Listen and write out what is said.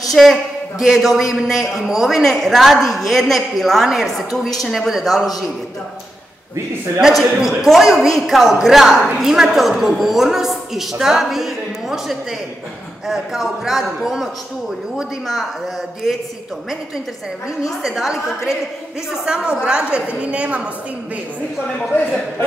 Djedovine imovine radi jedne pilane jer se tu više ne bude dalo živjeti. Znači, koju vi kao grad imate odgovornost i šta vi možete kao grad pomoći tu ljudima, djeci i to. Meni to interesantno. Vi niste dali konkretne, vi se samo ograđujete, mi nemamo s tim veze. Nitko nema veze.